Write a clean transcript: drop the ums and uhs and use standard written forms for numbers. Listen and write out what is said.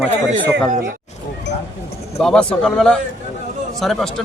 নামাজ পড়ে সকালবেলা। বাবা সকালবেলা 5:30।